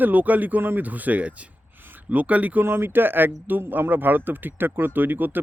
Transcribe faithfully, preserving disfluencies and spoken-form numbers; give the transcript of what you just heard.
Local economy ধসে গেছে। Local ইকোনমিটা একদম আমরা ভারতে ঠিকঠাক করে তৈরি করতে।